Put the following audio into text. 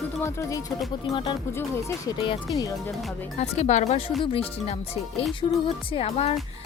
শুধুমাত্র যেই ছোট প্রতিমাটার পুজো হয়েছে সেটাই আজকে নিরঞ্জন হবে। আজকে বারবার শুধু বৃষ্টি নামছে, এই শুরু হচ্ছে আবার।